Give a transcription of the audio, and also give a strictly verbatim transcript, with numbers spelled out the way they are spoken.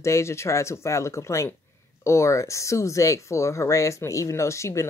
Deja tried to file a complaint or sue Zach for harassment, even though she been